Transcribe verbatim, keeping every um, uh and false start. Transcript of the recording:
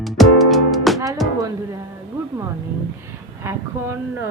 Hello বন্ধুরা, good morning. এখন।